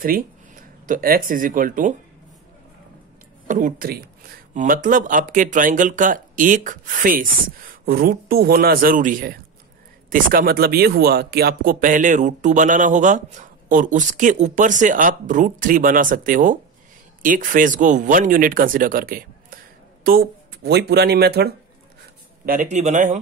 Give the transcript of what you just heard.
3, तो x is equal to √3। मतलब आपके ट्राइंगल का एक फेस √2 होना जरूरी है। तो इसका मतलब ये हुआ कि आपको पहले √2 बनाना होगा और उसके ऊपर से आप √3 बना सकते हो एक फेस को 1 यूनिट कंसिडर करके। तो वही पुरानी मेथड डायरेक्टली बनाए हम।